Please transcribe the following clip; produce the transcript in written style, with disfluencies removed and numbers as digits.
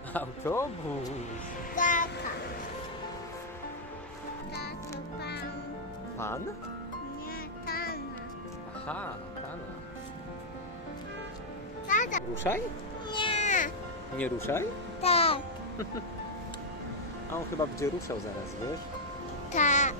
Autobus. Tata. Tato, pan. Pan? Nie, tana. Aha, tana. Tata. Ruszaj? Nie. Nie ruszaj? Tak. A on chyba będzie ruszał zaraz, wiesz? Tak.